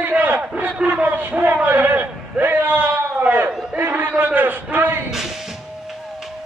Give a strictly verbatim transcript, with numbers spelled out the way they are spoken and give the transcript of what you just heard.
Rick Koemans voor mij. Ja, Evelien Munders twee.